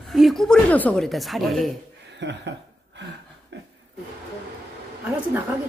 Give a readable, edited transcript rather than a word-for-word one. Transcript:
이게 구부러져서 그랬다, 살이. 알아서 나가게.